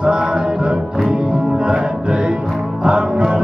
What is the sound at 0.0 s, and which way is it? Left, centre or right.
Music, centre.